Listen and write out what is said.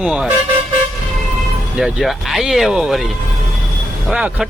હોય જો જો આઈએ એવો વળી. હવે આ ખટ.